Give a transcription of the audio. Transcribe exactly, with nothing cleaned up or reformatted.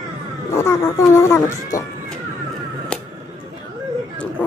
여기다가 그냥 여기다 붙일게요.